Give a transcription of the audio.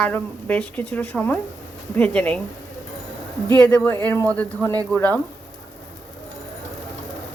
আরও বেশ কিছুটা সময় ভেজে নেই। দিয়ে দেবো এর মধ্যে ধনে গুঁড়া।